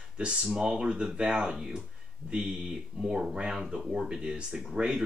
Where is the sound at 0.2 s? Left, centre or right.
Centre.